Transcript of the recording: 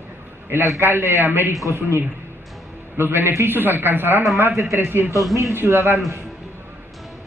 El alcalde Américo Zúñiga. Los beneficios alcanzarán a más de 300,000 ciudadanos.